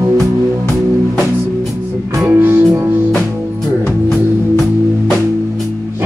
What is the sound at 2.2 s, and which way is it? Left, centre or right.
Music, right.